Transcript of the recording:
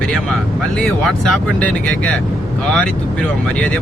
பெரியம்மா மல்லி வாட்ஸ் ஹேப்பன்டுன்னு கேட்க காரி துப்பிடுவான், மரியாதையா.